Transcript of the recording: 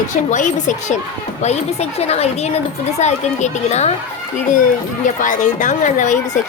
Section vibe section. Vibe செக்ஷனா இது என்னது புதுசாக இருக்குன்னு கேட்டிங்கன்னா, இது இங்கே பாருங்க, இதாங்க அந்த வைபு செக்ஷன்.